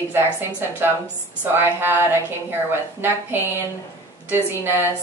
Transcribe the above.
Exact same symptoms. So I came here with neck pain, dizziness.